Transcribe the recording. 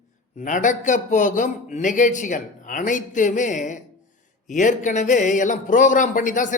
நடக்க போகும் நிகழ்ச்சிகள் அனைத்துமே ஏற்கனவே எல்லாம் ப்ரோக்ராம் பண்ணி தான் சார்.